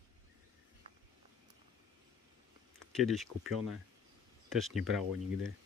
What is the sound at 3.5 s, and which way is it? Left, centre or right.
Speech, right.